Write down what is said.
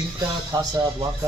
Finca Casa Blanca.